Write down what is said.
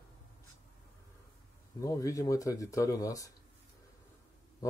Но, видимо, эта деталь у нас.